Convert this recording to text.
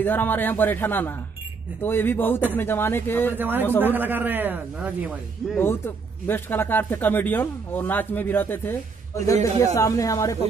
इधर हमारे यहाँ बरेठा नाना, तो ये भी बहुत अपने जमाने के मशहूर कलाकार रहे हैं नाना जी हमारे, बहुत बेस्ट कलाकार थे, कॉमेडियन, और नाच में भी रहते थे। इधर देखिए सामने हमारे।